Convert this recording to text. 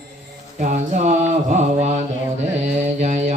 Tejasā bhavatu te